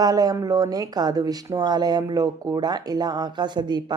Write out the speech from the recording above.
ఆలయంలోనే కాదు, విష్ణు ఆలయంలో కూడా ఇలా ఆకాశ దీపాలు.